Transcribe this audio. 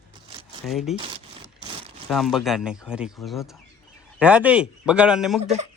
Ready. તો આમ બગાડ નાખ હરીખો જો તો. રહ્યા દે, બગાડવાને મૂક દે.